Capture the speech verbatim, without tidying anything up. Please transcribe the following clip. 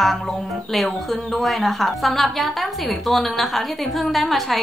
างลงเร็วขึ้นด้วยนะคะสำหรับยาแต้มสิวอีกตัวหนึ่งนะคะ ที่ตินเพิ่งได้มาใช้